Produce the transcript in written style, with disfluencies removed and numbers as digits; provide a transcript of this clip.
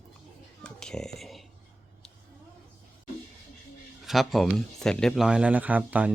โอเค ครับผมเสร็จเรียบร้อยแล้วนะครับ ตอน